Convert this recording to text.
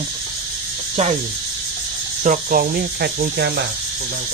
ចៅស្រុកកងមាសខេត្តកំពង់ចាមបាទ។